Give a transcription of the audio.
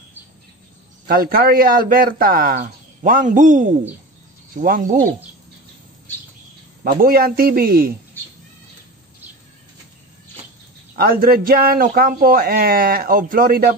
Calcaria Alberta, Wang Bu, si Wang Bu, Babuyan TV, Aldredjan Ocampo of Florida,